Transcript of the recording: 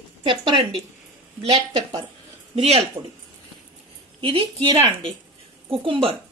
Pepper అండి, black pepper, మిరియాల పొడి. ఇది కీరా అండి, కుకుంబర్.